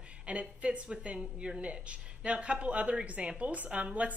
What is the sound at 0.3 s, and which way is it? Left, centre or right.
A woman's voice, right.